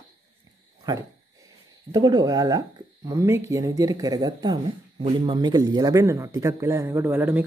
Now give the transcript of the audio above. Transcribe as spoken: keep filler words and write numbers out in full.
හරි. එතකොට ඔයාලා මම මේ කියන විදිහට කරගත්තාම මුලින් මම මේක ලියලා පෙන්නනවා. ටිකක් වෙලා යනකොට ඔයාලට මේක.